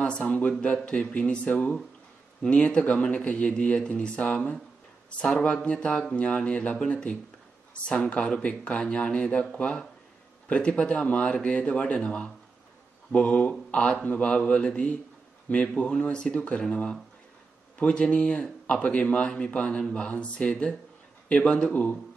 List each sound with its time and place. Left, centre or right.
0.0 s speech: centre